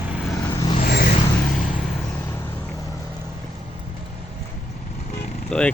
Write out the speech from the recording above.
তো।